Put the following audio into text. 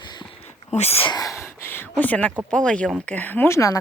Ось я накопала ямки. Можна.